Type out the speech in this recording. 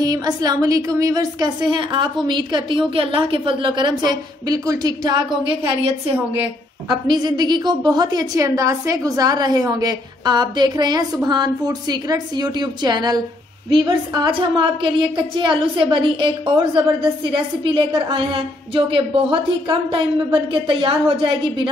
अस्सलाम वालेकुम व्यूअर्स, कैसे हैं आप? उम्मीद करती हूँ कि अल्लाह के फजल करम से बिल्कुल ठीक ठाक होंगे, खैरियत से होंगे, अपनी ज़िंदगी को बहुत ही अच्छे अंदाज से गुजार रहे होंगे। आप देख रहे हैं Subhan food secrets YouTube channel. Viewers, आज हम आपके लिए कच्चे आलू से बनी एक और ज़बरदस्त सी रेसिपी लेकर आए हैं जो कि बहुत ही कम टाइम में बनके तैयार हो जाएगी बिना।